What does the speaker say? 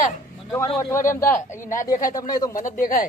તો મારું અઠવાડિયામાં થાય. એ ના દેખાય તમને તો મને જ દેખાય.